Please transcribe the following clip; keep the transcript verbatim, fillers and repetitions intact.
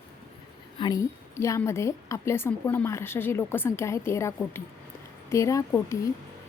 आणि यामध्ये आपल्या संपूर्ण महाराष्ट्राची लोकसंख्या आहे तेरा कोटी. तेरा कोटी.